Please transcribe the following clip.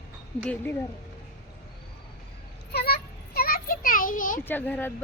गेली घरात. हे बघ, हे बघ किती आहे हे. तिच्या घरात.